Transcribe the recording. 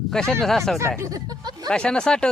कशानं सासवताय? कशानं साठव?